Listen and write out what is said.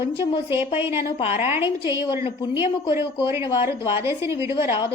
కొంచెము సేపైనను పారాయణము చేయవలెను. పుణ్యము కోరిన వారు ద్వాదశిని విడువరాదు.